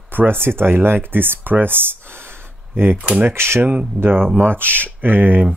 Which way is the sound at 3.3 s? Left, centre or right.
Right.